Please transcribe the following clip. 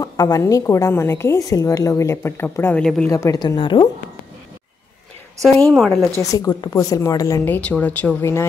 అవన్నీ కూడా మనకి సిల్వర్లో వీళ్ళు ఎప్పటికప్పుడు అవైలబుల్గా పెడుతున్నారు. సో ఈ మోడల్ వచ్చేసి గుట్టు పూసల మోడల్ అండి. చూడొచ్చు.